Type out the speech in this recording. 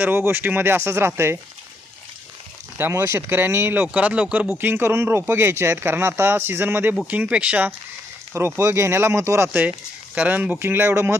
सर्व गोष्टीमध्ये असंच राहतं आहे. त्यामुळं शेतकऱ्यांनी लवकरात लवकर बुकिंग करून रोपं घ्यायची आहेत, कारण आता सीझनमध्ये बुकिंगपेक्षा रोपं घेण्याला महत्त्व राहतं आहे, कारण बुकिंगला एवढं महत्त्व.